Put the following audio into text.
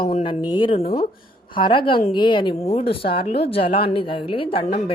ఉన్న నీరును హరగంగే అని 3 సార్లు జలాన్ని తగిలి దండం.